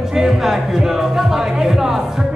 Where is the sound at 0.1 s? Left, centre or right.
Centre.